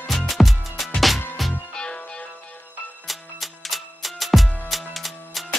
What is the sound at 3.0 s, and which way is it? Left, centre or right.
Music, centre.